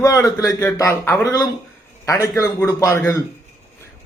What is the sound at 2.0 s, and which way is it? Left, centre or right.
A man's voice, left.